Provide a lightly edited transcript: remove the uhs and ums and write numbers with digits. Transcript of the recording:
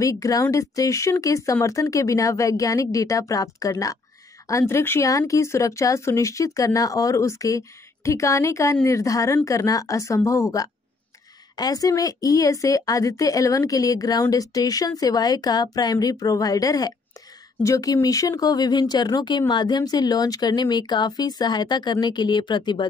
Ground station के समर्थन के बिना वैज्ञानिक डेटा प्राप्त करना, अंतरिक्ष यान की सुरक्षा सुनिश्चित करना और उसके ठिकाने का निर्धारण करना असंभव होगा। ऐसे में ESA Aditya L1 के लिए ग्राउंड स्टेशन सेवाएं का प्राइमरी प्रोवाइडर है, जो कि मिशन को विभिन्न चरणों के माध्यम से लॉन्च करने में काफी सहायता करने के लिए प्रतिबद्ध।